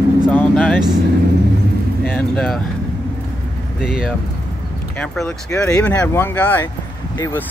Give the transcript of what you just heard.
It's all nice, and the camper looks good. I even had one guy, he was